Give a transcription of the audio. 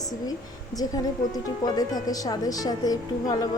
Recipe, যেখানে প্রতিটি পদে থাকে স্বাদের সাথে একটু ভালোবাসা।